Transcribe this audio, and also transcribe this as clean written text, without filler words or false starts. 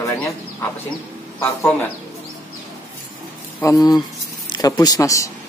Lainnya apa sih ini? Parfum ya? Gabus, Mas.